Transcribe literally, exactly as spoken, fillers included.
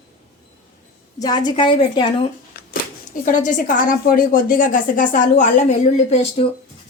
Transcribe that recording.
జాజికాయ పెట్టాను. ఇక్కడ వచ్చేసి కారం పొడి, కొద్దిగా గసగసాలు, అల్లం వెల్లుల్లి పేస్టు.